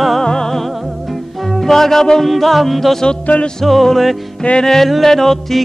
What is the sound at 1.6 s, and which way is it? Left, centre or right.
Music, centre.